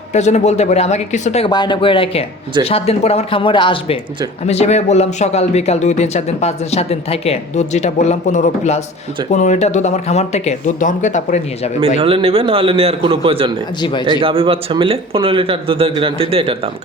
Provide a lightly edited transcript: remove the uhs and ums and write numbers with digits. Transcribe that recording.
এটার জন্য বলতে পারি, আমাকে কিছু টাকা বায়না করে রেখে 7 দিন পর আমার খামারে আসবে। আমি যেভাবে বললাম সকাল বিকাল 2 দিন 4 দিন 5 দিন 7 দিন থাকে দুধ যেটা বললাম 15 প্লাস, 15 লিটার দুধ আমার খামার থেকে দুধ দহন করে তারপরে নিয়ে যাবে। মিল হলে নেবে, না হলে নেওয়ার কোনো প্রয়োজন নেই। জি ভাই। এই গাভী বাচ্চা মিলে 15 লিটার দুধের গ্যারান্টি দিয়ে এটার দাম।